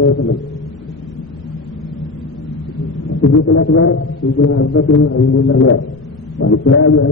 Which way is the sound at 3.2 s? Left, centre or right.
Left.